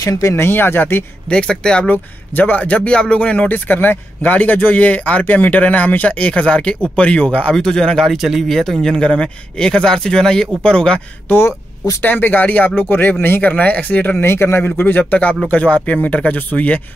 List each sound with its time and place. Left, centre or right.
0.2 s speech: left
0.5 s speech: left
1.3 s speech: centre
1.9 s speech: left
2.6 s speech: left
7.5 s speech: centre
8.2 s speech: centre
8.5 s speech: centre
11.2 s speech: left
12.0 s speech: left
14.2 s speech: left